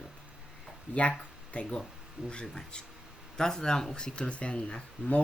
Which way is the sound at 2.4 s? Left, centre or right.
Centre.